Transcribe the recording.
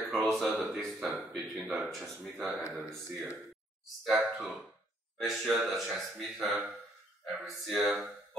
Closer the distance between the transmitter and the receiver. Step 2. Measure the transmitter and receiver.